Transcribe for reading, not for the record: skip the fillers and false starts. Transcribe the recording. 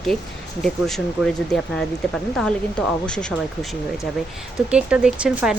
Cake decoration করে যদি আপনারা দিতে পারেন তাহলে কিন্তু অবশ্যই সবাই খুশি হয়ে যাবে। তো কেকটা দেখছেন।